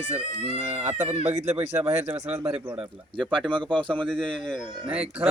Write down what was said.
Sir, आता पण बघितल्यापेक्षा बाहेरच्या सगळ्यात भारी प्लॉट आहे आपला. जे पाठीमागं पावसामध्ये जे नाही, खराब.